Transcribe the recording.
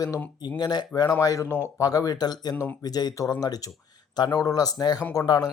എന്നും ഇങ്ങനെ വേണമായിരുന്നോ പകവീട്ടൽ എന്നും വിജയ് തുറന്നടിച്ചു. തന്നോടുള്ള സ്നേഹം കൊണ്ടാണ്.